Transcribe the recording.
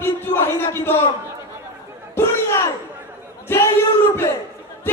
ঐতিহ্যবাহী নাকি দল দুনিয়ায়, যে ইউরোপে।